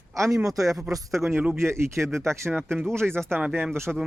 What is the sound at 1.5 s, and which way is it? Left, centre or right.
Speech, right.